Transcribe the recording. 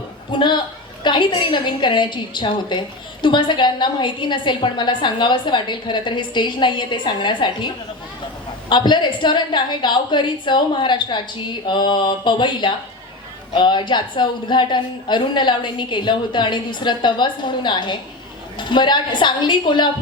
पुन्हा काहीतरी नवीन करण्याची इच्छा होते. तुम्हा सगळ्यांना माहिती नसेल, पण मला सांगावंसं वाटेल, खरं तर हे स्टेज नाही आहे ते सांगण्यासाठी. आपलं रेस्टॉरंट आहे गावकरी चव महाराष्ट्राची पवईला, ज्याचं उद्घाटन अरुण नलावडेंनी केलं होतं आणि दुसरं तवस म्हणून आहे. सांगली, कोल्हापूर.